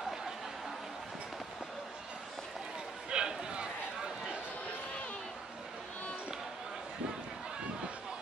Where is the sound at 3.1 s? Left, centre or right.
Right.